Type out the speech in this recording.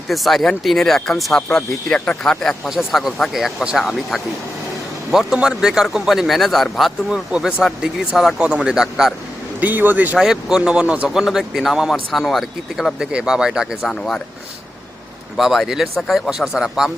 চারহান টিনের একখান ছাপড়া, ভিতরে একটা খাট, এক পাশে ছাগল থাকে, এক পাশে আমি থাকি। বর্তমান বেকার কোম্পানি ম্যানেজার, বাথরুমের প্রফেসর, ডিগ্রি ছাড়া কদমলি ডাক্তার, ডিওজি সাহেব, গণ্যমান্য জঘন্য ব্যক্তি, নাম আমার সানোয়ার। কীর্তিকলাপ দেখে বাবাই ডাকে জানোয়ার। বাবাই রেলের চাকায় অসার ছাড়া পাম।